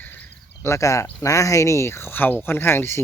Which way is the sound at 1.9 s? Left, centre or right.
Left.